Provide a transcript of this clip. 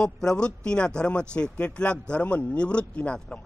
પ્રવૃત્તિના ધર્મ છે, કેટલાક ધર્મ નિવૃત્તિના ધર્મ.